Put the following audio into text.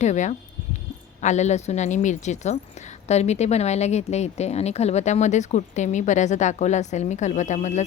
ठेवूया आलं लसूण आणि मिरचीचं. तर मी ते बनवायला घेतले इथे आणि खलबत्त्यामध्येच कुटते मी, बऱ्याचदा दाखवलं असेल मी खलबत्त्यामधलंच.